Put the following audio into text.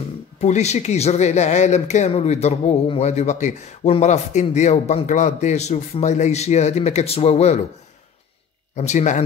بوليسي كيجري على عالم كامل ويضربوهم وهذه باقي، والمرأة في انديا وبنغلاديش وفي ماليزيا هذه ما كتسوى والو، فهمتي؟ ما.